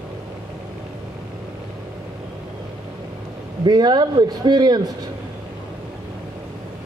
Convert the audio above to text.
We have experienced.